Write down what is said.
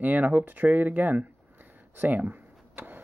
and I hope to trade again. Sam.